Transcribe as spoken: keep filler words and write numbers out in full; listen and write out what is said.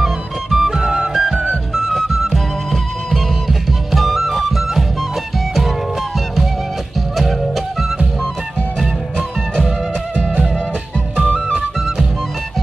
(no speech)